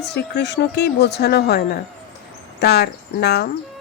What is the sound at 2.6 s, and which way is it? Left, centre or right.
Speech, left.